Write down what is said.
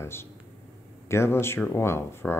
Give us your oil, for